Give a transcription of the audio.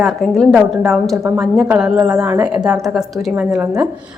ആർക്കെങ്കിലും ഡൗട്ട് ഉണ്ടാവും, ചിലപ്പോൾ മഞ്ഞ കളറിലുള്ളതാണ് യഥാർത്ഥ കസ്തൂരി മഞ്ഞളെന്ന്.